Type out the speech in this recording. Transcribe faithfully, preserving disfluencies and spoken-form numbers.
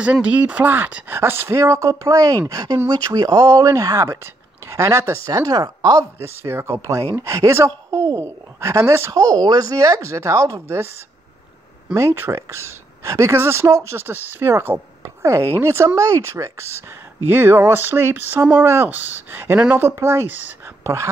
Indeed flat, a spherical plane in which we all inhabit. And at the center of this spherical plane is a hole, and this hole is the exit out of this matrix. Because it's not just a spherical plane, it's a matrix. You are asleep somewhere else, in another place, perhaps.